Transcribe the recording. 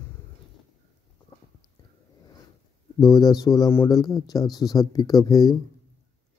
2016 model का 407 pickup है ये।